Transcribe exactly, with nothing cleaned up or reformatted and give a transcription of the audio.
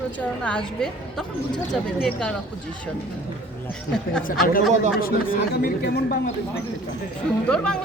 প্রচারণা আসবে, তখন বোঝা যাবে কে কার অপোজিশন। ধন্যবাদ আপনাদেরকে। আগামীর কেমন বাংলাদেশ দেখতে চান? সুন্দর বাংলা।